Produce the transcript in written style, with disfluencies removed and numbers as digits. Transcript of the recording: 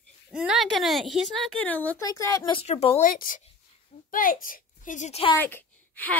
He's not gonna look like that, Mr. Bullet, but his attack